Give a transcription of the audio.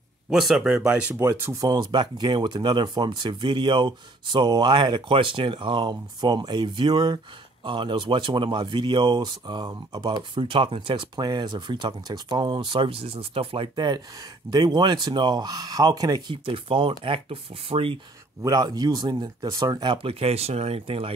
What's up, everybody? It's your boy Two Phones back again with another informative video. So I had a question from a viewer that was watching one of my videos about free talking text plans and free talking text phone services and stuff like that. They wanted to know how can they keep their phone active for free without using the certain application or anything like